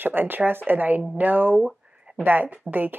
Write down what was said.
Interest, and I know that they